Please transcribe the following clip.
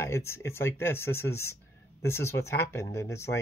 It's like this. This is what's happened. And it's like,